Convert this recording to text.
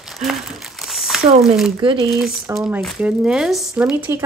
So many goodies. Oh my goodness. Let me take